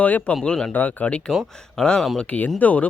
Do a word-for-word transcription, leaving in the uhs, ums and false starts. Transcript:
வகை பாம்புகளும் நன்றாக கடிக்கும். ஆனால் நம்மளுக்கு எந்த ஒரு